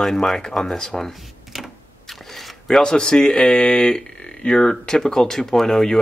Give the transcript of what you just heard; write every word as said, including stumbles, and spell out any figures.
Mic on this one. We also see a your typical two point oh U